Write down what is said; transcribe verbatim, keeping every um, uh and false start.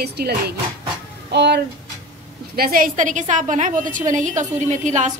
Tasty लगेगी। और वैसे इस तरीके से आप बनाएं, बहुत अच्छी बनेगी। कसूरी मेथी लास्ट।